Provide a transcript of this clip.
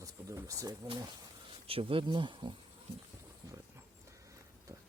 Зараз подивлюся, як воно. Чи видно? О, видно. Так.